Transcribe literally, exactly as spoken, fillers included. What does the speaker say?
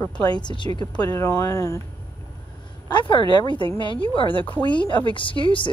Plates that you could put it on. And I've heard everything, man. You are the queen of excuses.